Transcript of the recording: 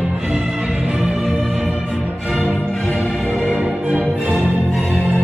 (no speech)